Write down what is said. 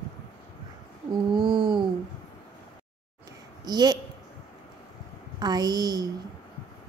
ஊ, ஏ, ஐ.